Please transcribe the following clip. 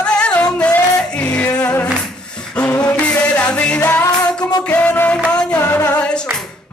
De dónde ir. Vive la vida como que no hay mañana. Eso.